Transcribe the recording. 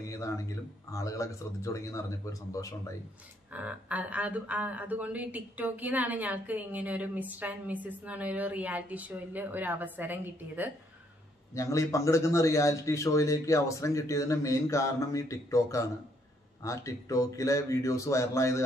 തുടങ്ങിയതാണെങ്കിലും ആളുകളൊക്കെ ശ്രദ്ധിച്ചു തുടങ്ങിയെന്ന് അറിഞ്ഞപ്പോൾ ഒരു സന്തോഷമുണ്ടായി. അതുകൊണ്ട് ഈ ടിക്ടോക്കിൽ നിന്നാണ് ഞങ്ങൾക്ക് ഇങ്ങനെ ഒരു മിസ്റ്റർ ആൻഡ് മിസ്സിസ് എന്ന് പറഞ്ഞൊരു റിയാലിറ്റി ഷോയിൽ ഒരു അവസരം കിട്ടിയത്. ഞങ്ങൾ ഈ പങ്കെടുക്കുന്ന റിയാലിറ്റി ഷോയിലേക്ക് അവസരം കിട്ടിയതിന്റെ മെയിൻ കാരണം ഈ ടിക്ടോക്കാണ്. ആ ടിക്ടോക്കിലെ വീഡിയോസ് വൈറലായത്.